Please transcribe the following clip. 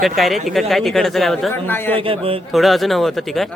तिखट काय रे, तिखट काय, तिखटाचं काय होतं? थोडं अजून हवं होतं तिखट.